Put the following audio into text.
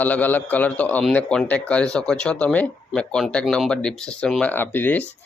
અલગ અલગ કલર, તો અમને કોન્ટેક કરી શકો છો તમે. મેં કોન્ટેક નંબર ડિસ્ક્રિપ્શનમાં આપી દઈશ.